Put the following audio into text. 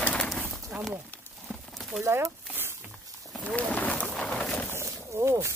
나무. 몰라요? 오.